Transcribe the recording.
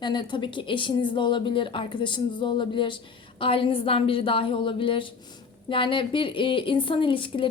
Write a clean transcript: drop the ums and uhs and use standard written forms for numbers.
Yani tabii ki eşinizle olabilir, arkadaşınızla olabilir, ailenizden biri dahi olabilir. Yani bir insan ilişkileri.